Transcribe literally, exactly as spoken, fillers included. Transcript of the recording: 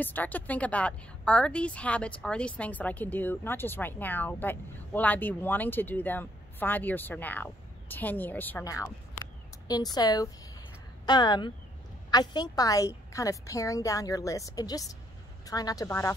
Start to think about, are these habits, are these things that I can do, not just right now, but will I be wanting to do them five years from now, ten years from now? And so um, I think by kind of paring down your list and just trying not to bite off